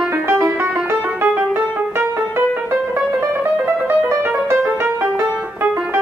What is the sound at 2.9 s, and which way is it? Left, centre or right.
Music, right.